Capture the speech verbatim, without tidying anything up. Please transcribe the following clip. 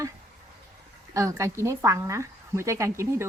เออการกินให้ฟังนะ ไม่ใช่การกินให้ดู